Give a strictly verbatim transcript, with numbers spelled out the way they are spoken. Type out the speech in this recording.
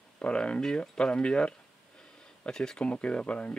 Para envío, para enviar, así es como queda para enviar.